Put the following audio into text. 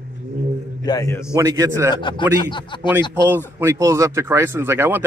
Yeah, he is. When he gets a when he pulls up to Chrysler, he's like, I want